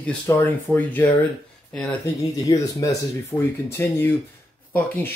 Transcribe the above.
Is starting for you, Jared, and I think you need to hear this message before you continue fucking.